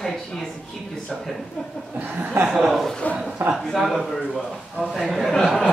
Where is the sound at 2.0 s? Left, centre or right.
Right.